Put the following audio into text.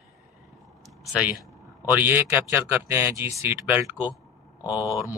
सही है। और ये कैप्चर करते हैं जी सीट बेल्ट को और।